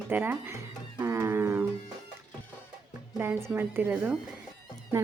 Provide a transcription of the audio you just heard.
ಥರ ಡ್ಯಾನ್ಸ್ ಮಾಡ್ತಿರೋದು. ನನ್ನ.